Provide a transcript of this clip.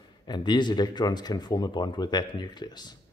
And these electrons can form a bond with that nucleus.